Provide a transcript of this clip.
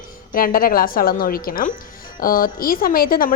2.5 glass അളന്നൊഴിക്കണം. ഈ സമയത്ത് നമ്മൾ